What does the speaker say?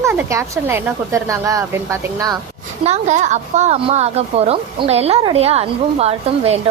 அந்த கேப்ஷன்ல என்ன கொடுத்துருந்தாங்க அப்படின்னு பார்த்தீங்கன்னா, நாங்கள் அப்பா அம்மா ஆக போகிறோம், உங்கள் எல்லாருடைய அன்பும் வாழ்த்தும் வேண்டும்.